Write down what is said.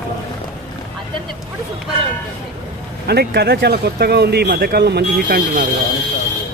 అతను ఎప్పుడు సూపర్ ఉంటుంది. అంటే కథ చాలా కొత్తగా ఉంది, ఈ మధ్యకాలంలో మంచి హిట్ అంటున్నారు కదా.